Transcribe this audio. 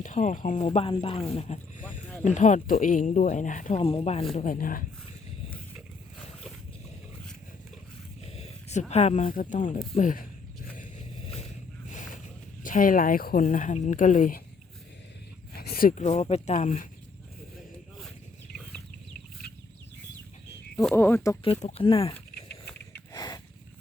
ท่อของหมู่บ้านบ้างนะคะ มันท่อตัวเองด้วยนะท่อหมู่บ้านด้วยนะคะ สภาพมันก็ต้องแบบ ใช้หลายคนนะคะ มันก็เลย สึกหรอไปตาม โอ้โอ้โอ้ตกเจอตกข้างหน้า